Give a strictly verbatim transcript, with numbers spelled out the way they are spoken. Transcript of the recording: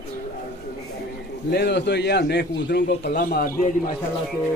ले दोस्तों, ये हमने कबूतरों को पल्ला मार दिया जी माशाल्लाह से।